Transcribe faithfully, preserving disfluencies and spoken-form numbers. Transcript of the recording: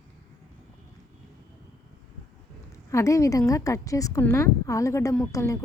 అదేవిధంగా కట్ చేసుకున్న ఆలుగడ్డ ముక్కల్ని.